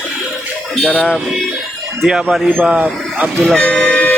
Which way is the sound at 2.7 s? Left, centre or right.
Right.